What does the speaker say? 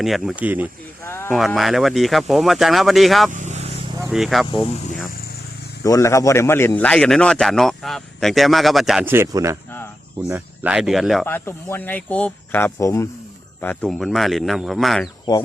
เนียดเมื่อกี้นี่หอดไม้แล้วหวัสดีครับผมอาจารย์ครับสวัสดีครับ ดีครับผมนี่ครับ โดนแล้วครับว่าเดี๋ยวมาเรียนไล่กันแน่นอนอาจารย์เนาะ ครับ ตั้งแต่มากับอาจารย์เชษฐ์พุ่นนะ พุ่นนะหลายเดือนแล้ว ปลาตุ่มมวนไงกบ ครับผมปลาตุ่มเพิ่นมาเล่นน้ำครับมาออก